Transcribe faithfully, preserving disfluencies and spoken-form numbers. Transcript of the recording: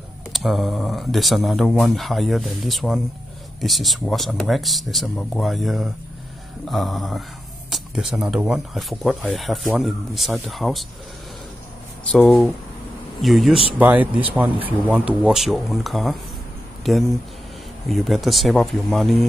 Uh, there's another one higher than this one. This is wash and wax. There's a Meguiar. Uh, there's another one. I forgot. I have one in inside the house. So you use buy this one if you want to wash your own car. Then you better save up your money.